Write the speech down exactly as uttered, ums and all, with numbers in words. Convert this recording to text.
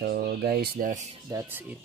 So guys, that's, that's it.